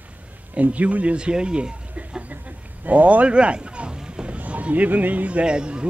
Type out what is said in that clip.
And Julia's here yet. All right. Give me that.